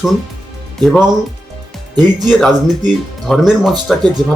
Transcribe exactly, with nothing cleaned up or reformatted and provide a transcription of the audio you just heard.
এবং এই যে রাজনীতির ধর্মের মঞ্চটাকে যেভাবে।